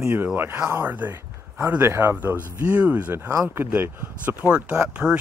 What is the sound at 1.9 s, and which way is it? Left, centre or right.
Speech, right.